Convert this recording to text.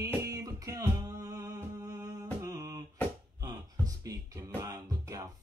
Become. Speak your mind, look out.